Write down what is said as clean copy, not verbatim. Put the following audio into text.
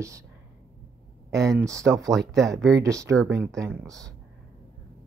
and stuff like that. Very disturbing things.